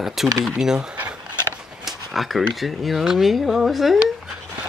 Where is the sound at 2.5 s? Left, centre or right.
Centre.